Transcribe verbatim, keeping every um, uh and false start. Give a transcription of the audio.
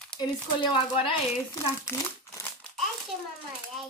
Ele escolheu agora esse daqui. Esse, mamãe.